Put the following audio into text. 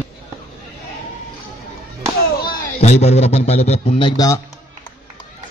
काही बरोबर आपण पाहिलं तर पुन्हा एकदा.